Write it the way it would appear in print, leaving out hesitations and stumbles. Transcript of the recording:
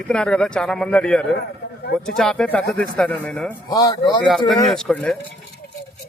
చెప్తున్నారు కదా, చాలా మంది అడిగారు. బొచ్చి చేపే పెద్దది ఇస్తాను నేను, కొద్దిగా అర్థం చేసుకోండి.